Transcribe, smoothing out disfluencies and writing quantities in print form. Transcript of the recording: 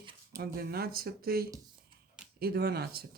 11 і 12.